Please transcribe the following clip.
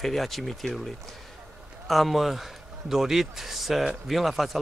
Periferia cimitirului. Am dorit să vin la fața.